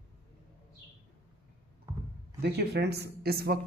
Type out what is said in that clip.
देखिए फ्रेंड्स, इस वक्त।